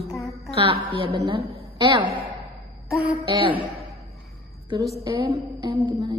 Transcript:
K, ya benar. L. L. Terus M, M gimana?